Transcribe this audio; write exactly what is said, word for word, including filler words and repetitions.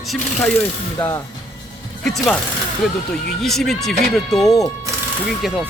신품 타이어였습니다. 그치만 그래도 또 이게 이십 인치 휠을 또 고객님께서.